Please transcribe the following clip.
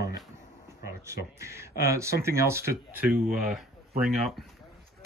On it. Product. So something else to bring up.